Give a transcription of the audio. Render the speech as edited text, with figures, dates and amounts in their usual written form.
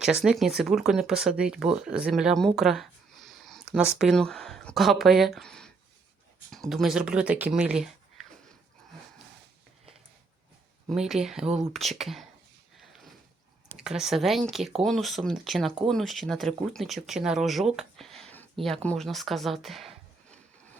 Часник, ні цибульку не посадить, бо земля мокра, на спину капає. Думаю, зроблю такі милі, милі голубчики. Красивенькі, конусом, чи на конус, чи на трикутничок, чи на рожок, як можна сказати.